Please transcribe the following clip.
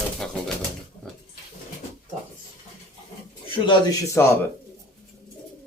Takıldı herhalde. Takılsın. Şu da dişisi abi.